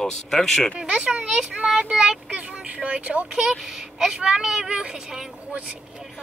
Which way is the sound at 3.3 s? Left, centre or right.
Centre.